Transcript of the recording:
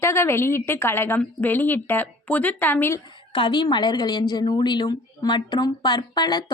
புத்தக வெளியீட்டுக் கழகம் வெளியிட்ட புதுத்தமிழ்க் கவிமலர்கள் என்ற நூலிலும் மற்றும் பற்பல.